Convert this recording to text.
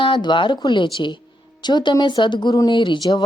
દ્વાર ખુલે છે. જો તમે સદગુરુને રીઝવવા.